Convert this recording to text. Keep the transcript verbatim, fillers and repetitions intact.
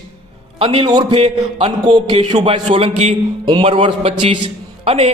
અનિલ ઉર્ફે અનકો કેશુભાઈ સોલંકી, ઉંમર વર્ષ પચીસ અને.